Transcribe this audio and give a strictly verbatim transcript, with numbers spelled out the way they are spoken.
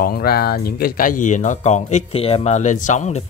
Ra những cái cái gì nó còn ít thì em lên sóng để.